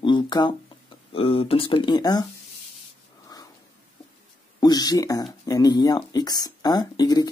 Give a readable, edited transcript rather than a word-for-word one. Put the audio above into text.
و K بالنسبة ل I 1 و J 1، يعني هي X 1 Y.